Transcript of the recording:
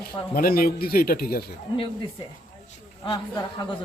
মানে নিয়োগ দিছে, এটা ঠিক আছে। নিয়োগ দিছে, আমার কাছে তারা কাগজ।